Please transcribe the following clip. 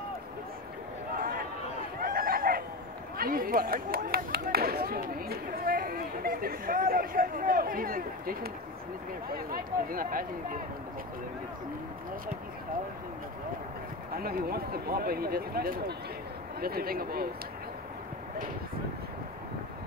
Jeez, but it's too dangerous. He's like, Jason, he needs to get in front of him. He's not fast, he needs to get in front of the ball so they don't get too. It's like he's challenging the ball. I know he wants the ball, but he doesn't think about.